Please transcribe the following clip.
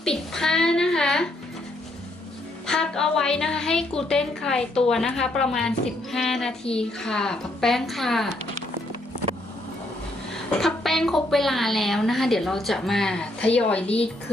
ปิดผ้านะคะ พักเอาไว้นะคะให้กลูเตนคลายตัวนะคะ ประมาณ 15 นาทีค่ะ พักแป้งค่ะ พักแป้งครบเวลาแล้วนะคะ เดี๋ยวเราจะมาทยอยรีด